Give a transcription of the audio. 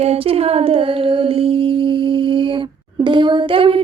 त्याचे हादरली. देव त्या.